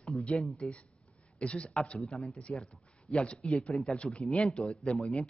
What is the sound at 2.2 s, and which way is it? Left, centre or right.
Speech, left.